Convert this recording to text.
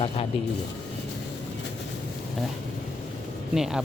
ราคาดีอยู่ นะ เนี่ยเอา